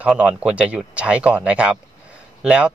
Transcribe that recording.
เข้านอนควรจะหยุดใช้ก่อนนะครับ แล้ว